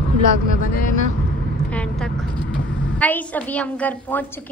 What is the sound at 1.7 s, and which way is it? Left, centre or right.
Vehicle, centre.